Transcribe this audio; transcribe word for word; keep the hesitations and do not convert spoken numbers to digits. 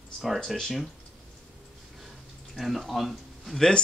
Scar tissue. And on this